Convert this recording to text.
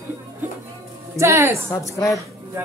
Ces. Subscribe.